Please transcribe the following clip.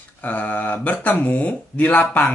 Bertemu di lapangan.